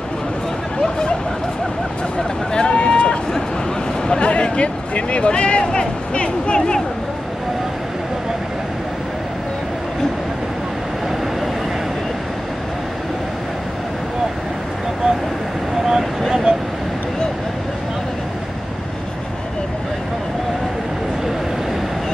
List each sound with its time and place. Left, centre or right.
2.1 s vehicle: centre
2.7 s a sound: left
4.1 s speech: left
15.8 s vehicle: centre
16.5 s vehicle: right